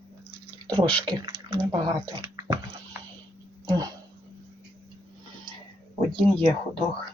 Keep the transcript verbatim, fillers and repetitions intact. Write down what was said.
Трошки, небагато. О. Один є хот-дог.